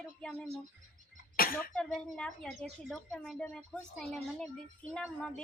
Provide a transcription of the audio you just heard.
રૂપિયા મેં ડૉક્ટર બહેનને આપ્યા, જેથી ડૉક્ટર મેડમે ખુશ થઈને મને ઇનામમાં બે.